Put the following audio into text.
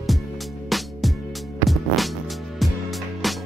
(no speech)